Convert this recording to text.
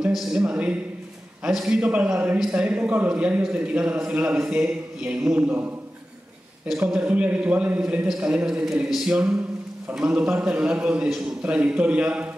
Complutense de Madrid, ha escrito para la revista Época o los diarios de tirada nacional ABC y El Mundo. Es contertulio habitual en diferentes cadenas de televisión, formando parte a lo largo de su trayectoria